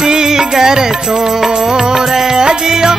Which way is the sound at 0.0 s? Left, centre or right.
Right.